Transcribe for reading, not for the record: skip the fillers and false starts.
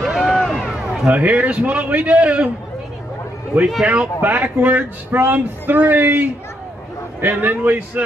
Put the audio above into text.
Now here's what we do. We count backwards from 3, and then we say,